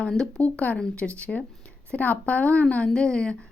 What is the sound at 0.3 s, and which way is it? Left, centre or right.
A woman's voice, left.